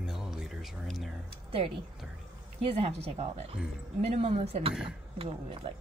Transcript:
Milliliters are in there? 30. 30. He doesn't have to take all of it. Minimum of 17 is what we would like.